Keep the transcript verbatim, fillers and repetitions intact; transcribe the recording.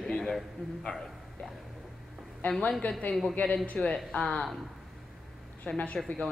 Be there? All right. Yeah. And one good thing, we'll get into it, um, actually, I'm not sure if we go.